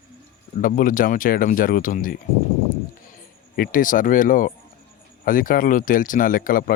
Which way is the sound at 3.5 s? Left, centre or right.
Left.